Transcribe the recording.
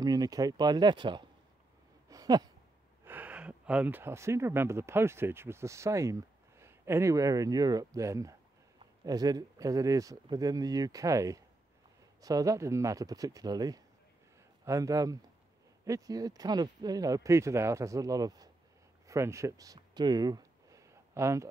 Communicate by letter. And I seem to remember the postage was the same anywhere in Europe then as it is within the UK. So that didn't matter particularly. And it kind of, you know, petered out, as a lot of friendships do. And